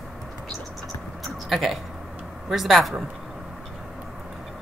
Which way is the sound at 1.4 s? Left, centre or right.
Centre.